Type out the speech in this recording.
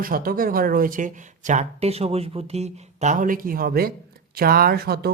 শতকের ঘরে রয়েছে চারটে সবুজ পুঁথি, তাহলে কি হবে? 4 শতক।